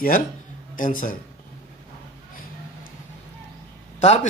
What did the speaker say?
ইয়াৰ answer. তাৰপিছত।